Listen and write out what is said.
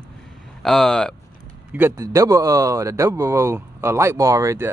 You got the double row light bar right there.